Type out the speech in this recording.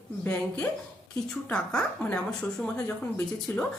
ব্যাংকে কিছু টাকা, মানে আমার শ্বশুরমশাই যখন বেঁচে ছিল।